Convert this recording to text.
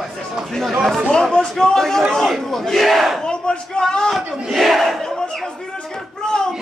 Бомбочка водород! Нет! Бомбочка атом! Нет! Бомбочка с дырочкой в правом.